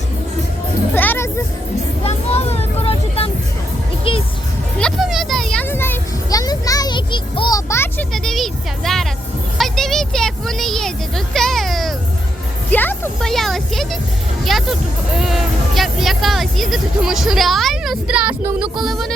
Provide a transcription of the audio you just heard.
Зараз замовили, коротше, там якийсь. Не пам'ятаю, я не знаю, які. О, бачите, дивіться, зараз. Ось дивіться, як вони їздять. Оце я тут боялась їздити, я тут лякалась їздити, тому що реально страшно, ну коли вони.